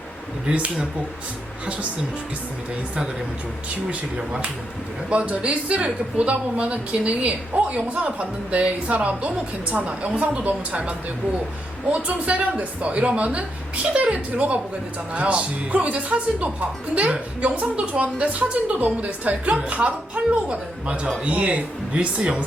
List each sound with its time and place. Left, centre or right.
0.4 s speech: right
5.0 s speech: right